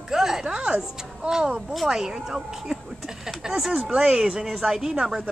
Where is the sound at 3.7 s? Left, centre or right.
Centre.